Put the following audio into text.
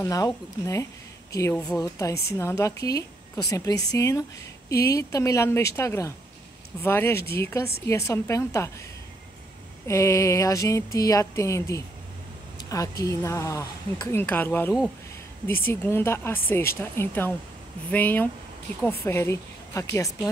Canal, né, que eu vou estar ensinando aqui, que eu sempre ensino, e também lá no meu Instagram. Várias dicas e é só me perguntar. A gente atende aqui em Caruaru de segunda a sexta, então venham e confere aqui as plantinhas.